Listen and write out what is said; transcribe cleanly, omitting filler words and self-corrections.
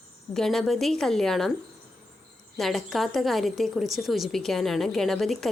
ഗണപതി കല്യാണം നടക്കാത്ത കാര്യത്തെക്കുറിച്ച് സൂചിപ്പിക്കാനാണ് ഗണപതി.